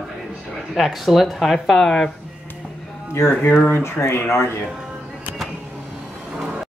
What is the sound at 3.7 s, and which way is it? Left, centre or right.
Speech, left.